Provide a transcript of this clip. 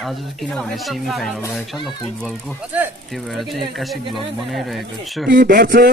आज चाहिँ किनभने सेमी फाइनल रहेको छ नि त फुटबलको, त्यही भएर चाहिँ एक्कासी भ्लग बनाइरहेको छु।